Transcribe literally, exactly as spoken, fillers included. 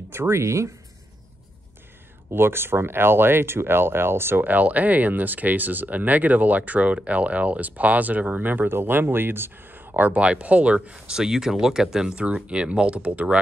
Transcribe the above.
Three looks from L A to L L. So L A in this case is a negative electrode, L L is positive. Remember, the limb leads are bipolar, so you can look at them through in multiple directions.